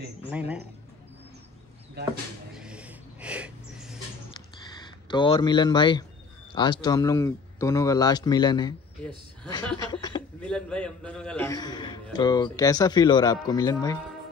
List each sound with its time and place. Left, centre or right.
0.3 s speech: centre
2.5 s a sound: centre
5.1 s speech: centre
10.4 s speech: centre